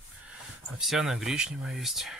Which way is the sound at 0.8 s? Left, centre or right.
Centre.